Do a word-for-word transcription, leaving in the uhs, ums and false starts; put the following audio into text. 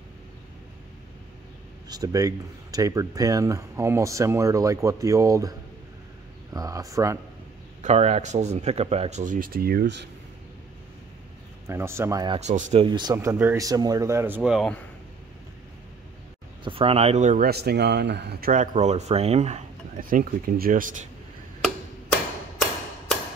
Just a big tapered pin, almost similar to like what the old uh, front car axles and pickup axles used to use. I know semi-axles still use something very similar to that as well. The front idler resting on a track roller frame. I think we can just